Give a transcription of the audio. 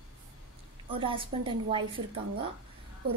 ஒரு husband and wife இருக்காங்க. ஒரு